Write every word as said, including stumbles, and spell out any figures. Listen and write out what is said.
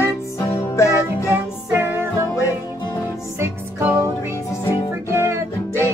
Let's pack and sail away. Six cold reasons to forget the day.